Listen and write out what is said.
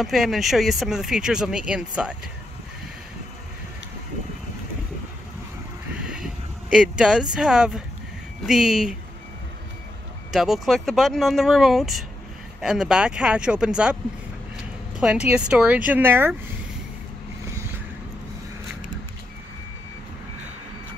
Jump in and show you some of the features on the inside. It does have the double click the button on the remote and the back hatch opens up. Plenty of storage in there.